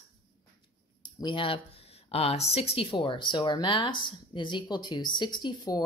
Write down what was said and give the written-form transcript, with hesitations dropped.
We have 64. So our mass is equal to 64.